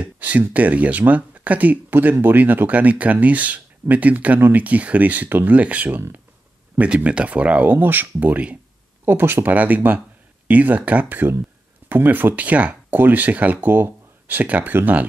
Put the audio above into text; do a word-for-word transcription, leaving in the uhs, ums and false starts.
συντέριασμα, κάτι που δεν μπορεί να το κάνει κανείς με την κανονική χρήση των λέξεων. Με τη μεταφορά όμως μπορεί. Όπως το παράδειγμα «είδα κάποιον που με φωτιά κόλλησε χαλκό σε κάποιον άλλο».